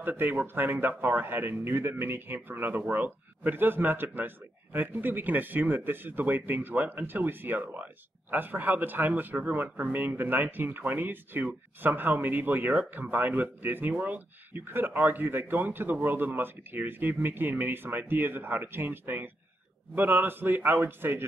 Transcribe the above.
That they were planning that far ahead and knew that Minnie came from another world, but it does match up nicely, and I think that we can assume that this is the way things went until we see otherwise. As for how the Timeless River went from being the 1920s to somehow medieval Europe combined with Disney World, you could argue that going to the world of the Musketeers gave Mickey and Minnie some ideas of how to change things, but honestly, I would say just